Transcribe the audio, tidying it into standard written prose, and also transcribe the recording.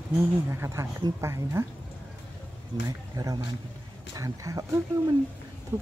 นี่นะคะทางขึ้นไปนะ เห็นไหมเดี๋ยวเรามา ทานข้าวมัน